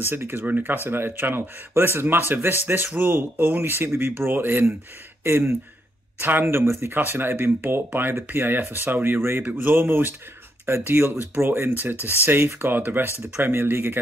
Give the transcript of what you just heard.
City because we're a Newcastle United channel. Well, this is massive. This rule only seemed to be brought in tandem with Newcastle United being bought by the PIF of Saudi Arabia. It was almost a deal that was brought in to safeguard the rest of the Premier League.